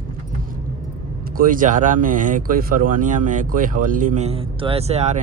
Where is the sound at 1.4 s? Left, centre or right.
Right.